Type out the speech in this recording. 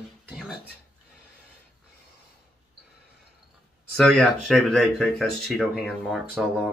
Damn it. So yeah, Shave a Day pick has Cheeto hand marks all